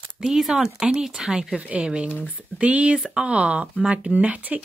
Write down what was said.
These aren't any type of earrings. These are magnetic